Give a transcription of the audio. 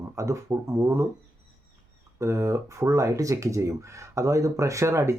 അത് മൂന്നും ഫുള്ളായിട്ട് ചെക്ക് ചെയ്യും. അതായത് പ്രഷർ.